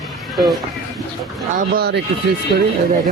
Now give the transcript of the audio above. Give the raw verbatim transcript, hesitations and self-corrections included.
তো আবার একটু ফ্রিজ করি, এই দেখেন।